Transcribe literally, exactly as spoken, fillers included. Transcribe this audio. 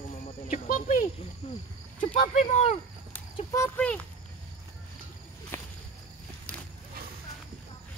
Chupapi! Chupapi more! Chupapi!